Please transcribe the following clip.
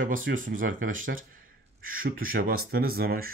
Basıyorsunuz arkadaşlar. Şu tuşa bastığınız zaman.